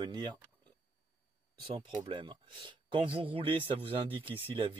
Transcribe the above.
Venir sans problème. Quand vous roulez, ça vous indique ici la